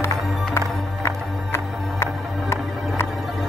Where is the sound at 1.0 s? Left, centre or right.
Left.